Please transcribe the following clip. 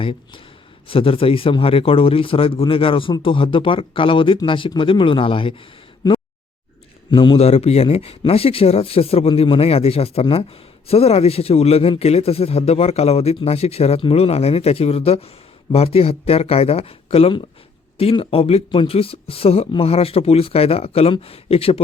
आहे. सदरचा इसम हा रेकॉर्डवरील सराईत गुन्हेगार असून तो हद्दपार कालावधीत नाशिकमध्ये मिळून आला आहे. नमूद आरोपी याने नाशिक शहरात शस्त्रबंदी मनाई आदेश असताना सदर आदेशाचे उल्लंघन केले. तसेच हद्दपार कालावधीत नाशिक शहरात मिळून आल्याने त्याच्याविरुद्ध भारतीय हत्यार कायदा कलम 3/25 सह महाराष्ट्र पोलीस कायदा कलम 100.